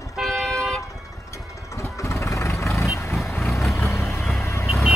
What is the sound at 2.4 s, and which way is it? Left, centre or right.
Vehicle, left.